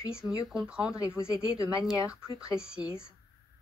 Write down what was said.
Puisse mieux comprendre et vous aider de manière plus précise.